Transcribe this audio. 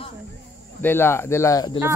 De la.